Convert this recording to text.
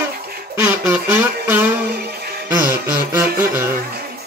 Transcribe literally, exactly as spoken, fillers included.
Mm, mm, mm, mm. Mm, mm, mm, mm, mm.